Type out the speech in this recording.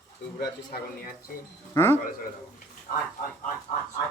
দুপুরে আছি, ছাগল নিয়ে আসছি। হ্যাঁ? সকালে ছেড়ে দেবো।